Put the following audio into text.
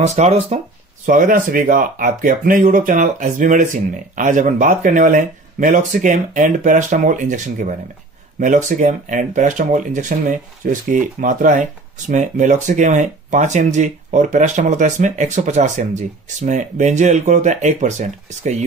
नमस्कार दोस्तों, स्वागत है सभी का आपके अपने YouTube channel SB medicine में। आज अपन बात करने वाले हैं meloxicam and paracetamol injection के बारे में। Meloxicam and paracetamol injection में जो इसकी मात्रा है उसमें मेलोक्सिकेम है 5 mg और पैरास्टामोल होता है इसमें 150 mg। इसमें बेंजिल अल्कोहल होता है 1%। इसका।